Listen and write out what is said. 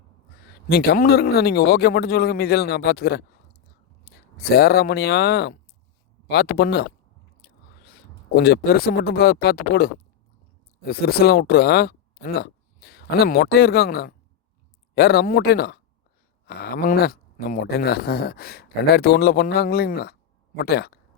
நீங்கள் கம்முன்னு இருங்கண்ணா, நீங்கள் ஓகே மட்டும் சொல்லுங்கள், மீதியெல்லாம் நான் பார்த்துக்கிறேன். சேர்றா மணியா, பார்த்து பண்ணு. கொஞ்சம் பெருசு மட்டும் பார்த்து போடு, சிறுசெல்லாம் விட்ரு. ஆ என்ன அண்ணா மொட்டையும் இருக்காங்கண்ணா. யார் நம்ம மொட்டைண்ணா? ஆமாங்கண்ணா, நம்ம மொட்டைண்ணா. 2001 பண்ணாங்க இல்லைங்கண்ணா மொட்டையா.